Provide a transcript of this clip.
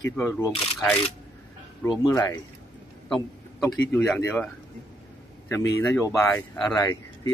คิดว่ารวมกับใคร รวมเมื่อไหร่ ต้องคิดอยู่อย่างเดียวว่า จะมีนโยบายอะไรที่